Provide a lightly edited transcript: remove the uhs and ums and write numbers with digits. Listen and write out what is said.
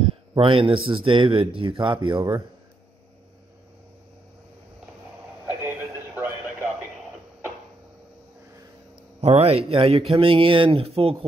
Brian, this is David. Do you copy? Over. Hi, David. This is Brian. I copy. All right. Yeah, you're coming in full.